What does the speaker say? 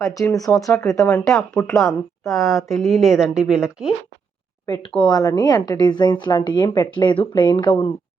18 సంవత్సరాల క్రితం అంటే అప్పట్లో అంత తెలియలేదండి వీళ్ళకి పెట్టుకోవాలని. అంటే డిజైన్స్ లాంటివి ఏం పెట్టలేదు, ప్లెయిన్గా.